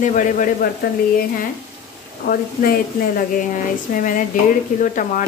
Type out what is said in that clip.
इतने बड़े बड़े बर्तन लिए हैं और इतने इतने लगे हैं। इसमें मैंने 1.5 किलो टमाटर।